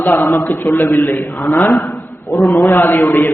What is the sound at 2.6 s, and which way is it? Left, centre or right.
Speech, left.